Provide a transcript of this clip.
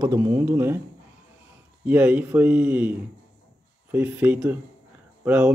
Do Mundo, né? E aí foi feito para